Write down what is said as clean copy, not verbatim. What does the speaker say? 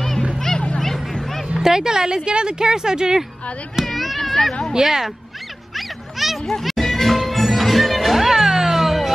Tráetela, let's get on the carousel, Junior. Yeah. Whoa.